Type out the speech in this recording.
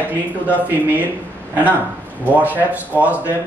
To the female, है ना, wasps cause them.